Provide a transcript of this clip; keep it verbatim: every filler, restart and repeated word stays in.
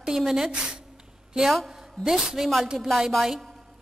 Minutes. Clear? This we multiply by.